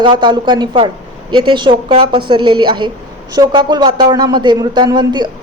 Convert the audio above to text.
तालुका निफाड येथे शोककळा पसरलेली आहे. शोकाकुल वातावरणामध्ये मृतांवरती.